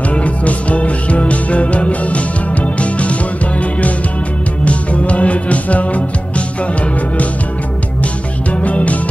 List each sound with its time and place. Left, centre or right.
0.1 s music: left
4.6 s music: left
8.5 s music: left